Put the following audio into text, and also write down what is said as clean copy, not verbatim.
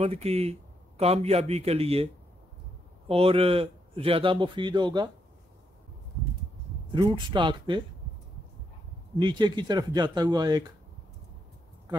की कामयाबी के लिए और ज़्यादा मुफीद होगा। रूट स्टॉक पे नीचे की तरफ जाता हुआ एक।